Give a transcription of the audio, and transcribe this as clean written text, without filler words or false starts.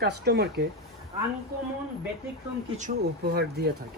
কাস্টমারকে আনকমন ব্যতিক্রম কিছু উপহার দিয়ে থাকে।